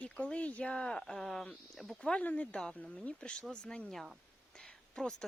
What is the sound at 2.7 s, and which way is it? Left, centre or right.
Speech, left.